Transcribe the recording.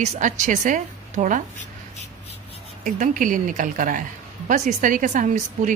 इस अच्छे से थोड़ा एकदम क्लीन निकल कर आए। बस इस तरीके से हम इस पूरी।